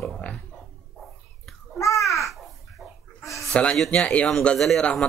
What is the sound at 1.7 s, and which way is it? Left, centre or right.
Babbling, left.